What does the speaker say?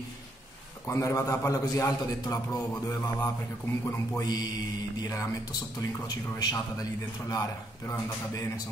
Quando è arrivata la palla così alta ho detto la provo, dove va va, perché comunque non puoi dire la metto sotto l'incrocio in rovesciata da lì dentro l'area, però è andata bene, sono